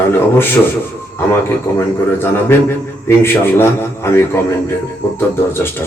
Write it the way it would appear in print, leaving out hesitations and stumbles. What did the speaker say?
তাহলে অবশ্যই আমাকে কমেন্ট করে জানাবেন, ইনশাআল্লাহ আমি কমেন্টের উত্তর দেওয়ার চেষ্টা।